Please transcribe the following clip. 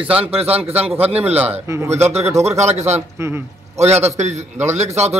किसान परेशान, किसान को खाद नहीं मिल रहा है, वो दर दर के ठोकर खा रहा किसान, और यहाँ तस्करी धड़ल्ले के साथ।